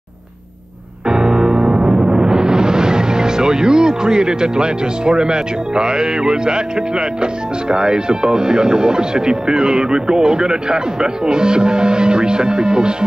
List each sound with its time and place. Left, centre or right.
1.0 s music: right
7.7 s speech: right